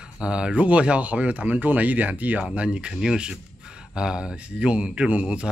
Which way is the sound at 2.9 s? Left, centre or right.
Centre.